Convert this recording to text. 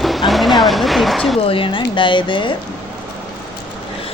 അങ്ങനെ അവിടുന്ന് തിരിച്ചു പോവുകയാണ് ഉണ്ടായത്.